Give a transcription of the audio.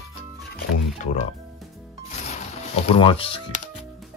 コントラ。あ、これも秋月。